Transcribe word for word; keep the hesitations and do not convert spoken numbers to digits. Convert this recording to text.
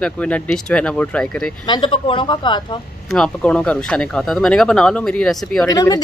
ना कोई ना डिश जो है ना वो ट्राई करे। मैंने तो पकौड़ों का कहा था। हाँ, पकौड़ों का रूशा ने कहा था, तो मैंने कहा बना लो, मेरी रेसिपी ऑलरेडी।